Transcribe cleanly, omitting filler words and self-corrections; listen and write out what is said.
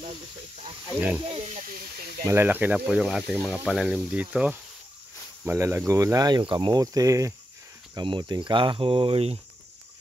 Yan. Malalaki na po yung ating mga pananim dito. Malalago na yung kamote, kamuting kahoy.